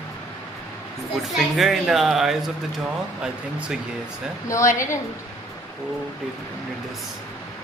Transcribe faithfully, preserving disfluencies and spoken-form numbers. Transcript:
You put finger in the eyes of the dog? I think so, yes. Huh? No, I didn't. Who did, did this?